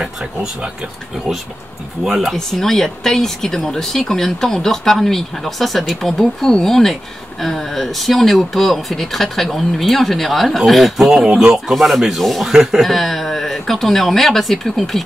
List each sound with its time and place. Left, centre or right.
0.0 s speech: centre
2.0 s speech: centre
2.3 s speech: centre
11.2 s speech: centre
11.5 s speech: centre